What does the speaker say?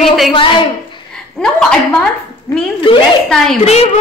Three things. 5. No, advance means less time. 3.